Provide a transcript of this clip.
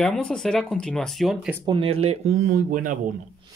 Lo que vamos a hacer a continuación es ponerle un muy buen abono.